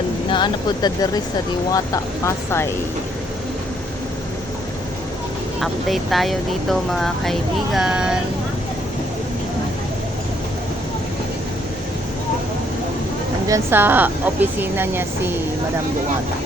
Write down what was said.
Naa na pud ta diri sa Diwata, Pasay. Update tayo dito, mga kaibigan. Andyan sa opisina niya si Madam Diwata.